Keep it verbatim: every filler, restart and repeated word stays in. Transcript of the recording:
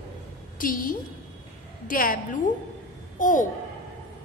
T W O.